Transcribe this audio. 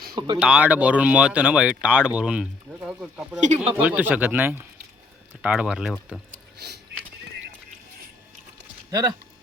ताट भरून मत ना भाई, ताट भरून बोलतो शकत नाही, ताट भरले फक्त.